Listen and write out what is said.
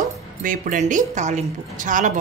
వేపుడండి, తాలింపు చాలా బాగుంది.